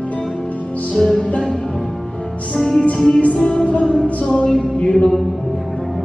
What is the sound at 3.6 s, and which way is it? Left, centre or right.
Music, left.